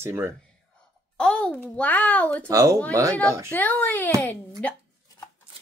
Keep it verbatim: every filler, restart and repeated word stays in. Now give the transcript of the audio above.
Same rare. Oh, wow. It's one oh my in a gosh. billion. No.